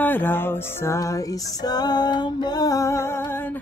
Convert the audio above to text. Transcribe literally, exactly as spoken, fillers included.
Araw sa isang buwan.